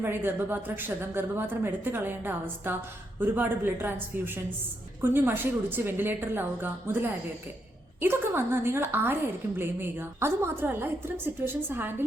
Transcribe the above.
വഴി ഗർഭപാത്ര ക്ഷതം, ഗർഭപാത്രം എടുത്തു കളയേണ്ട അവസ്ഥ, ഒരുപാട് ബ്ലഡ് ട്രാൻസ്ഫ്യൂഷൻസ്, കുഞ്ഞു മഷി കുടിച്ച് വെന്റിലേറ്ററിലാവുക മുതലായവയൊക്കെ. ഇതൊക്കെ വന്നാൽ നിങ്ങൾ ആരെയായിരിക്കും ബ്ലെയിം ചെയ്യുക? അതുമാത്രമല്ല, ഇത്തരം സിറ്റുവേഷൻസ് ഹാൻഡിൽ